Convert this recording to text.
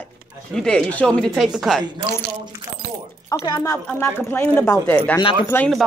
You did. You showed me the tape to cut. No, I want you to cut more. Okay, I'm not complaining about that. I'm not complaining about.